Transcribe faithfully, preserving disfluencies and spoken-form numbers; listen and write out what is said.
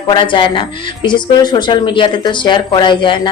করা যায় না, বিশেষ করে সোশ্যাল মিডিয়াতে তো শেয়ার করাই যায় না।